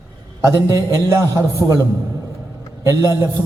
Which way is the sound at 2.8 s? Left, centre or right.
Right.